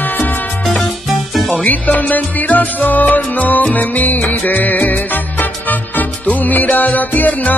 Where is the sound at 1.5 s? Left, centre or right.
Left.